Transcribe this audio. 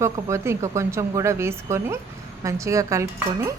పోకపోతే ఇంకా కొంచెం కూడా వేసుకొని మంచిగా కలుపుకొని.